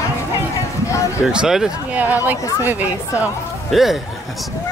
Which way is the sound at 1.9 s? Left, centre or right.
Right.